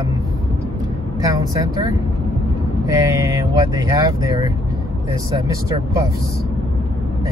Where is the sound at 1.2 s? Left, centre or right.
Centre.